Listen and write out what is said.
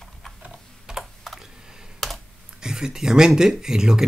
Efectivamente, es lo que